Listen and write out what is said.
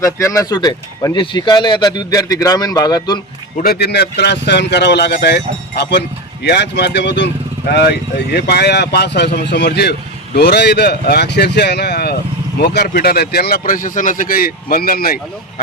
त्यांना सूट आहे, म्हणजे शिकायला येतात विद्यार्थी ग्रामीण भागातून, कुठं त्यांना त्रास सहन करावा लागत आहे. आपण याच माध्यमातून हे पास समोर जे ढोरं इथं अक्षरशः आहे ना मोकार फिटत आहे, त्यांना प्रशासनाचं काही बंधन नाही.